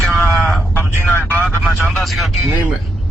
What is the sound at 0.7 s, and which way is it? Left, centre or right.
Speech, left.